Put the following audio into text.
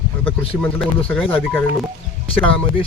आता कृषी मंत्रालय बोललो, सगळ्याच अधिकाऱ्यांना काळामध्ये.